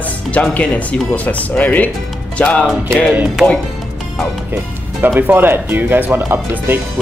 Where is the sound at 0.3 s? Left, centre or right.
Centre.